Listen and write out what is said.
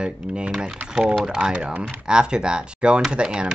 Name it hold item. After that, go into the